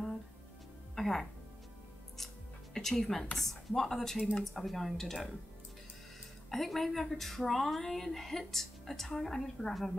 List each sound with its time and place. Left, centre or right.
0.9 s music: centre
2.7 s a woman's voice: centre
4.2 s speech: left
4.6 s speech: centre
6.5 s speech: centre